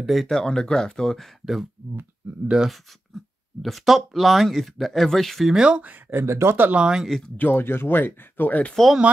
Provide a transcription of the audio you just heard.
Data on the graph. So the top line is the average female and the dotted line is Georgia's weight. So at 4 months,